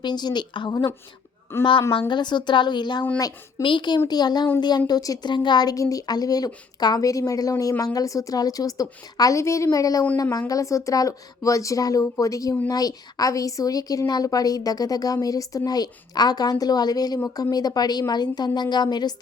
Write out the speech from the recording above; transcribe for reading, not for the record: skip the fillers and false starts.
అనిపించింది. అవును, మా మంగళసూత్రాలు ఇలా ఉన్నాయి, మీకేమిటి అలా ఉంది అంటూ చిత్రంగా అడిగింది అలివేలు కావేరి మెడలోని మంగళసూత్రాలు చూస్తూ. అలివేలు మెడలో ఉన్న మంగళసూత్రాలు వజ్రాలు పొదిగి ఉన్నాయి. అవి సూర్యకిరణాలు పడి దగదగ మెరుస్తున్నాయి. ఆ కాంతులు అలివేలు ముఖం మీద పడి మరింత అందంగా మెరుస్తూ.